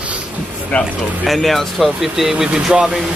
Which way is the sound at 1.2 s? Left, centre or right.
Centre.